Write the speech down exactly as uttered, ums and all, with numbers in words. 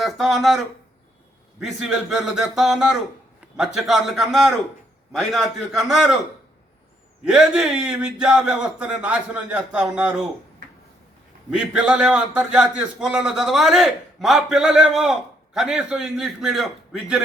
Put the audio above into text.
తెస్తామన్నారు, BC వెల్ఫేర్లు తెస్తామన్నారు, మత్స్యకారులకు అన్నారు, మైనార్టీలకు అన్నారు. ఏది ఈ విద్యా వ్యవస్థని నాశనం చేస్తా ఉన్నారు. మీ పిల్లలేమో అంతర్జాతీయ స్కూళ్ళలో చదవాలి, మా పిల్లలేమో కనీసం ఇంగ్లీష్ మీడియం విద్యను.